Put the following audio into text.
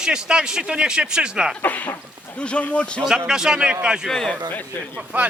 Jest starszy, to niech się przyzna. Dużo młodszy. Zapraszamy, Kaziu.